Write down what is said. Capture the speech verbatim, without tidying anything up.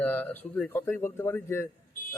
শুধু এই কথাই বলতে পারি যে।